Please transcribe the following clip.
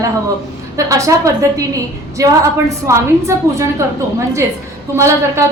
हवं. तर अशा पद्धतीने जेव्हा आपण स्वामींचं पूजन करतो, म्हणजेच तुम्हाला जर का